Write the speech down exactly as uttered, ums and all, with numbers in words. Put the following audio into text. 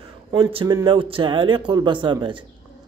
ونتمناو التعاليق والبصمات.